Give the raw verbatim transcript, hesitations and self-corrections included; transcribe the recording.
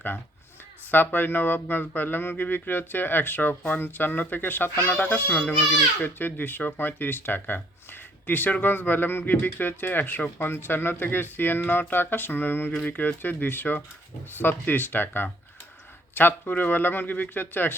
Chapai Nawabganj broiler মুরগি বিক্রি হচ্ছে একশো পঞ্চান্ন থেকে সাতান্ন টাকা, সোনালী মুরগি বিক্রি হচ্ছে দুশো পঁয়ত্রিশ টাকা। কিশোরগঞ্জ ব্রয়লার মুরগি বিক্রি হচ্ছে একশো পঞ্চান্ন থেকে ছিয়ান্ন টাকা, সোনালী মুরগি বিক্রি হচ্ছে দুইশো ছত্রিশ টাকা। চাঁদপুরে ব্রয়লার মুরগি বিক্রি হচ্ছে একশো।